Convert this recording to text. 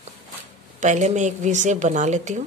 पहले मैं एक वी शेप बना लेती हूँ।